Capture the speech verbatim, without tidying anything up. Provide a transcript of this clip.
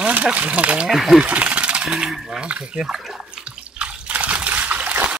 Hết con ngát rồi. Đó, được chưa?